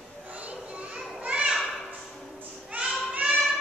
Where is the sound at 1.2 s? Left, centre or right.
Right.